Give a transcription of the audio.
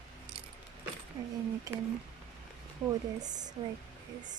And you can hold this like this.